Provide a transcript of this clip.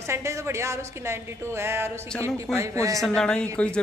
Percentage तो बढ़िया, आरुष की 92 है, आरुषि की चलो कोई 85 है, पोजीशन लाना ही कोई।